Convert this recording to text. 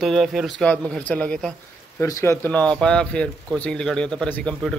तो जो है फिर उसके बाद मैं घर चला गया था, फिर उसके बाद तो ना आ पाया, फिर कोचिंग निकल गया था, पर ऐसी कंप्यूटर।